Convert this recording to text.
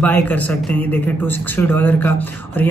Bye कर सकते हैं। ये देखें $260 का। और।